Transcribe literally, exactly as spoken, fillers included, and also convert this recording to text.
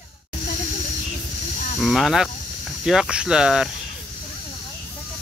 Mana tuyaqushlar.